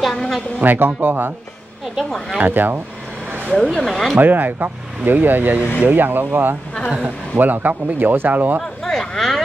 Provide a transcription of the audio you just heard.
Này con cô hả? Này cháu ngoại. À cháu. Giữ cho mẹ. Mấy đứa này khóc dữ dằn luôn cô hả? Mỗi lần khóc không biết dỗ sao luôn á. Nó lạ.